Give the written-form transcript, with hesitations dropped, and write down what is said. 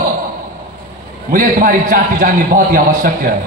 मुझे तुम्हारी जाति जाननी बहुत ही आवश्यक है।